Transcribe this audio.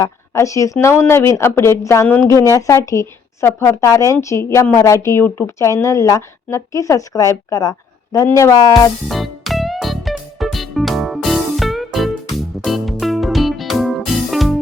अशीच नवनवीन अपडेट जाणून घेण्यासाठी सफर ताऱ्यांची या मराठी यूट्यूब चॅनलला नक्की सबस्क्राईब करा. धन्यवाद.